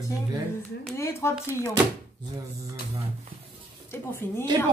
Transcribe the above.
Les trois petits lions. Et pour finir.